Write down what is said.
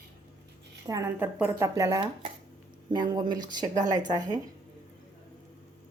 त्यानंतर परत आपल्याला मँगो मिल्कशेक घालायचा आहे.